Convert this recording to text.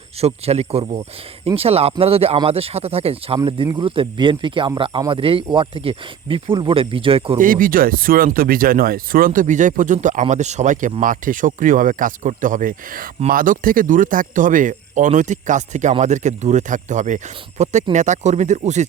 শক্তিশালী করব ইনশাল্লাহ। আপনারা যদি আমাদের সাথে থাকেন, সামনের দিনগুলোতে বিএনপিকে আমরা আমাদের এই ওয়ার্ড থেকে বিপুল ভোটে বিজয় করব। এই বিজয় চূড়ান্ত বিজয় নয়, চূড়ান্ত বিজয় পর্যন্ত আমাদের সবাইকে মাঠে সক্রিয়ভাবে কাজ করতে হবে, মাদক থেকে দূরে থাকতে হবে, অনৈতিক কাজ থেকে আমাদেরকে দূরে থাকতে হবে। প্রত্যেক নেতাকর্মীদের উচিত।